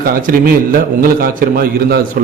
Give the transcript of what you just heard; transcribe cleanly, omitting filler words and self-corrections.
ஆச்சரியமே இல்லை. உங்களுக்கு ஆச்சரியமா இருந்தால்.